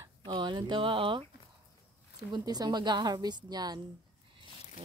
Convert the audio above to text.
Oh, alam tawa oh. Si Buntis ang mag-harvest niyan.